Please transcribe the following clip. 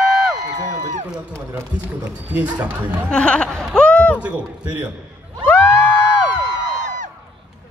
저는 medical doctor가 아니라 physical doctor, PH 닥터입니다. 첫 번째 곡 Barrier.